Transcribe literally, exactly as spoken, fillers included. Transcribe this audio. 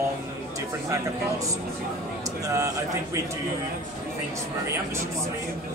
On different hackathons. Uh, I think we do things very ambitiously.